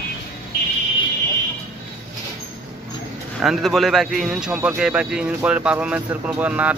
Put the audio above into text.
এখন যদি বলি বাইকটির ইঞ্জিন সম্পর্কে, এই বাইকটির ইঞ্জিন কোয়ালিটি পারফরমেন্সের কোনো প্রকার নাট।